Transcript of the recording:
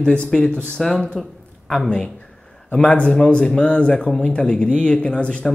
Do Espírito Santo. Amém. Amados irmãos e irmãs, é com muita alegria que nós estamos